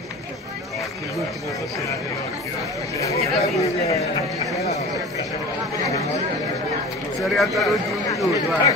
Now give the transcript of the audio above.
Sono arrivato all'ultimo minuto, eh.